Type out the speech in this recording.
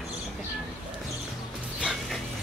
Okay.